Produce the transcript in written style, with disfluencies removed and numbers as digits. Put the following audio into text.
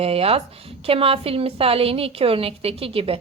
Yaz. Kema fil misaleyni, iki örnekteki gibi.